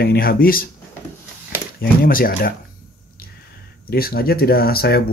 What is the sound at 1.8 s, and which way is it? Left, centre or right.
Speech, left.